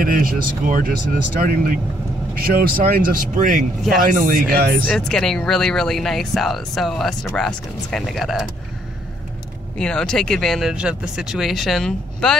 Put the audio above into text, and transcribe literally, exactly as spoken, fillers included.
It is just gorgeous. It is starting to show signs of spring. Yes, finally, guys. It's, it's getting really, really nice out, so us Nebraskans kind of gotta, you know, take advantage of the situation. But